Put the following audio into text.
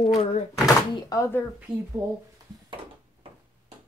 For the other people.